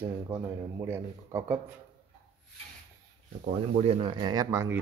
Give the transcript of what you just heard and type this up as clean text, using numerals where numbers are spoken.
Con này là model cao cấp. Có những model là ES 3000.